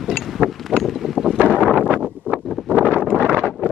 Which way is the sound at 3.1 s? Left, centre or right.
Right.